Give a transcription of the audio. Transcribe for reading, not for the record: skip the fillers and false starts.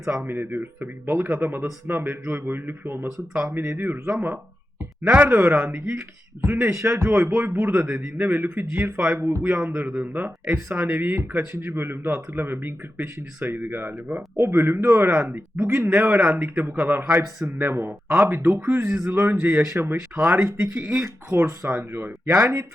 Tahmin ediyoruz tabii. Balık Adam Adası'ndan beri Joy Boy'un Luffy olmasını tahmin ediyoruz ama nerede öğrendik ilk? Zunesha Joy Boy burada dediğinde ve Luffy Gear 5'ı uyandırdığında efsanevi kaçıncı bölümde hatırlamıyorum. 1045. sayıydı galiba. O bölümde öğrendik. Bugün ne öğrendik de bu kadar hype'sın Nemo? Abi 900 yıl önce yaşamış tarihteki ilk korsan Joy. Yani.